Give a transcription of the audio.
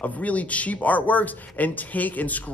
of really cheap artworks and take and